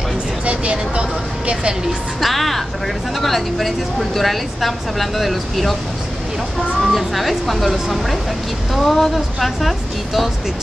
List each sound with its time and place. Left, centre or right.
0.5 s speech: right
2.1 s a woman's voice: centre
6.8 s a woman's voice: centre